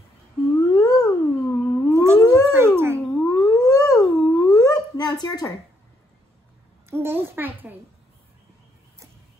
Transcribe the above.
Then it's my turn. Now it's your turn. And then it's my turn.